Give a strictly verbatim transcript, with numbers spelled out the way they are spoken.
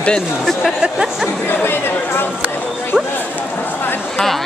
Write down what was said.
Bins. Hi.